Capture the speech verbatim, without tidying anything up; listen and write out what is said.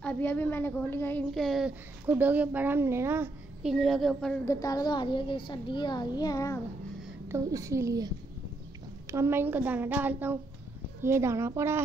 अभी अभी मैंने खोल लिया इनके खुडों के ऊपर, हमने ना पिंजरों के ऊपर गत्ता लगा दिया कि सर्दी आ गई है ना अब, तो इसीलिए अब मैं इनको दाना डालता हूँ। ये दाना पड़ा।